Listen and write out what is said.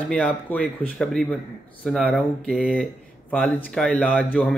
मैं आपको एक खुशखबरी सुना रहा हूँ कि फालिज का इलाज जो हम।